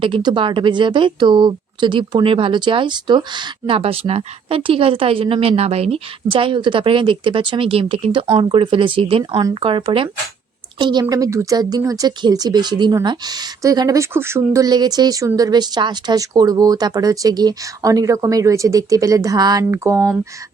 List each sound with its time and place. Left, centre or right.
0.0 s a woman's voice: centre